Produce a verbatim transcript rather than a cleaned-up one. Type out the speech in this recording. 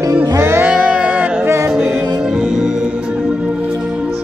Heavenly.